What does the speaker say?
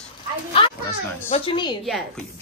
Oh, that's nice. What you need? Yes.